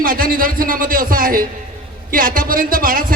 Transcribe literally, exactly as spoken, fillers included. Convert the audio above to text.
माझ्या निदर्शनामध्ये असं आहे की आतापर्यंत बाळासाहेब.